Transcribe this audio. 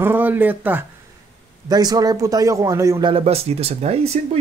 Roleta. Dice roller po tayo kung ano yung lalabas dito sa dice. Yan po.